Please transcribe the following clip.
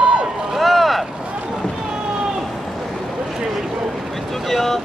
왼쪽이요.